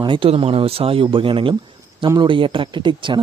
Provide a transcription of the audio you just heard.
அனைத்து விதமான விவசாய உபகரணங்களும் நம்மளுடைய Tractor Tech channel.